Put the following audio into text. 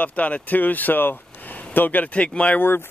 Left on it too, so don't got to take my word.